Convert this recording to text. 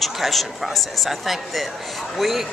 Education process. I think that we